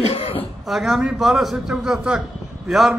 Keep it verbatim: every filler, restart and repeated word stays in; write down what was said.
आगामी बारह से चौदह तक बिहार।